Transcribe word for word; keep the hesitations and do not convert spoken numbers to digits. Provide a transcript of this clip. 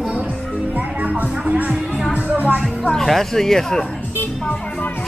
全是夜市。